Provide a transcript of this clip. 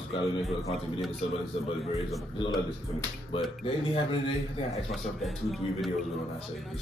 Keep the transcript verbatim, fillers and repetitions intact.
Subscribe to the content video, the sub button, sub button, very just all that good stuff. But did anything happen today? I think I asked myself that two, three videos ago, and I said,